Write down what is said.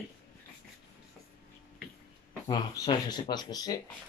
Ah, ça, je sais pas ce que c'est.